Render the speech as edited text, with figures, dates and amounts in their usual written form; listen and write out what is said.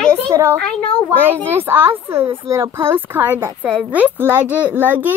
I know why. There's also this little postcard that says this luggage.